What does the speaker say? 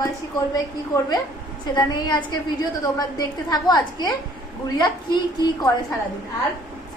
করবে কি করবে সেটা নিয়েই আজকে ভিডিও। তো তোমরা দেখতে থাকো আজকে গুড়িয়া কি কি করে সারাদিন। আর।